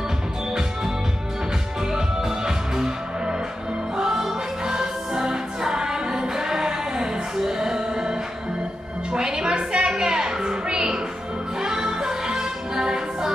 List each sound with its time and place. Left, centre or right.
1.9 s music: centre